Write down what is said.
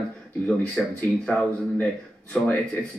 There was only 17,000 there. So it's.